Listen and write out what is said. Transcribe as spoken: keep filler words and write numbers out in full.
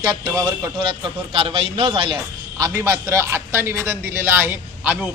त्या सर्वावर कठोरात कठोर कारवाई न झाल्यास आम्ही मात्र आत्ता निवेदन दिलेलं आहे. आम्ही.